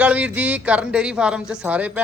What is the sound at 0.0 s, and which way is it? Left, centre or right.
Speech, centre.